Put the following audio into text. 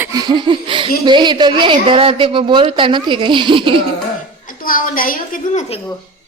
બેહી તો ગયા ધરાતે, પણ બોલતા નથી કઈ. તું આવો ડાયો કીધું નથી ગો.